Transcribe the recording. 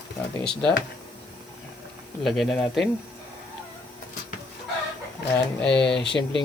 Ating isda. Ilagay na natin. Yan, eh, simpleng